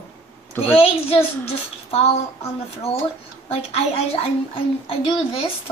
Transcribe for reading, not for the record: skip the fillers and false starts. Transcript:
The eggs just fall on the floor. Like I do this.